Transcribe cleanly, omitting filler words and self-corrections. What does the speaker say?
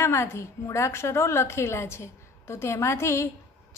માંથી મૂળાક્ષરો લખેલા છે, તો તેમાંથી.